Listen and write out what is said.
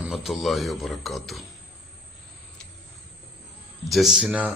വറഹ്മത്തുള്ളാഹി വബറകാതുഹു. Jasna.